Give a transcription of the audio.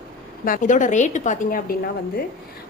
இதோட ரேட்டு பார்த்தீங்க அப்படின்னா வந்து